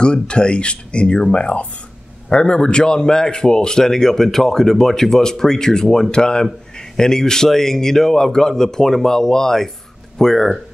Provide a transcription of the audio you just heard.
Good taste in your mouth. I remember John Maxwell standing up and talking to a bunch of us preachers one time, and he was saying, you know, I've gotten to the point in my life where